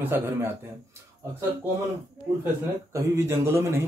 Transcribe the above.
हमेशा घर में आते हैं। अक्सर common wolf snake कभी भी जंगलों में नहीं।